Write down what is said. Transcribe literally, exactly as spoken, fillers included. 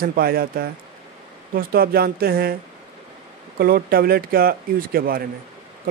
पाया जाता है। दोस्तों, आप जानते हैं क्लोट टैबलेट का यूज़ के बारे में।